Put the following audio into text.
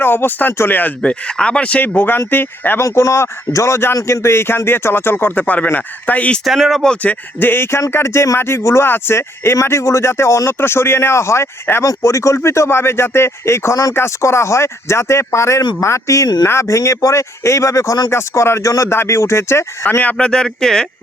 অবস্থান চলে আসবে। আবার সেই ভোগান্তি এবং কোনো জলযান কিন্তু এইখান দিয়ে চলাচল করতে পারবে না। তাই স্থানীয়রা বলছে যে এইখানকার যে মাটিগুলো আছে এই মাটিগুলো যাতে অন্যত্র সরিয়ে নেওয়া হয় এবং পরিকল্পিতভাবে যাতে এই খনন কাজ করা হয়, যাতে পাড়ের মাটি না ভেঙে পড়ে, এইভাবে খনন কাজ করার জন্য দাবি উঠেছে। আমি আপনাদেরকে